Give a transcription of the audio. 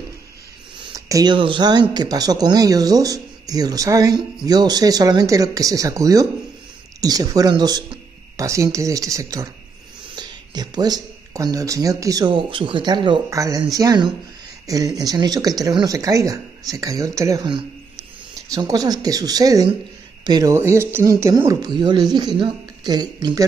Ellos lo saben qué pasó con ellos dos, ellos lo saben, yo sé solamente lo que se sacudió y se fueron dos pacientes de este sector. Después, cuando el señor quiso sujetarlo al anciano, el anciano hizo que el teléfono se caiga, se cayó el teléfono. Son cosas que suceden, pero ellos tienen temor, pues yo les dije, ¿no?, que limpiar.